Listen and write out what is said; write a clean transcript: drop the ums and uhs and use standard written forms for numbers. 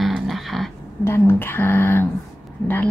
นะคะ ด้านข้าง ด้าน